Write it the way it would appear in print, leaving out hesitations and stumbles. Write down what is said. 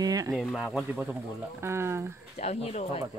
นี่หมากมันสิบ่สมบูรณ์ละ จะเอาฮีโร่ เขาก็จะ